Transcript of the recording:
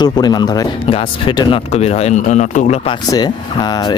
পরিমাণ ধরে, গাছ ফেটে নটকো বের হয়, নটকোগুলো পাকছে। আর